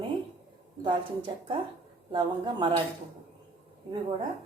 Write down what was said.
దాల్చిన చెక్క, లవంగ, మరాఠీ పువ్వు ఇవి కూడా.